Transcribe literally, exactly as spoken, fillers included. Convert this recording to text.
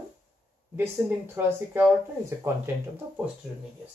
Descending thoracic aorta is a content of the posterior mediastinum.